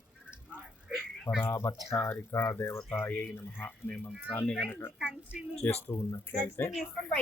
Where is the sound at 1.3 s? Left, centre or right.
Left.